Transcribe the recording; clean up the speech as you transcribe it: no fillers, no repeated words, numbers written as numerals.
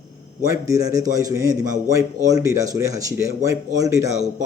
Wipe data တဲ့သွားပြီဆိုရင်ဒီမှာ wipe all data ဆိုတဲ့ဟာရှိတယ်။ Wipe all data ကို